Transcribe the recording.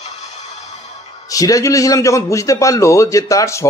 সিরাজুল ইসলাম যখন বুঝতে পারলো যে তার